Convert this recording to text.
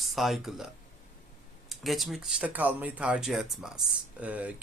Saygılı. Geçmişte kalmayı tercih etmez.